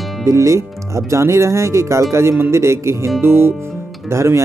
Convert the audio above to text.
दिल्ली। आप जान ही रहे हैं कि कालकाजी मंदिर एक हिंदू धर्म।